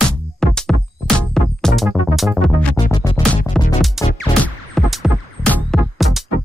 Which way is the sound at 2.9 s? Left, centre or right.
Centre.